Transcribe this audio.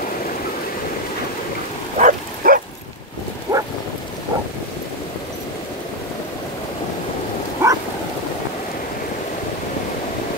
(no speech)